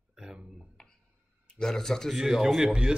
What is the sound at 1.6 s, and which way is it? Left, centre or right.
Speech, centre.